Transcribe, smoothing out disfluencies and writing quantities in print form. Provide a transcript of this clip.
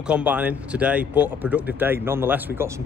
Combining today, but a productive day nonetheless. We got some